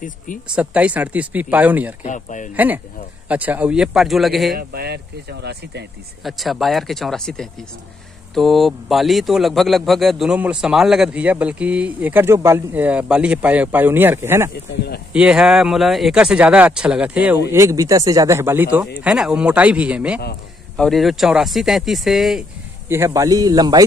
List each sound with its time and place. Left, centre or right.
0.6 s a man's voice: centre
2.0 s speech: left
2.5 s a man's voice: centre
4.6 s speech: right
6.2 s a man's voice: centre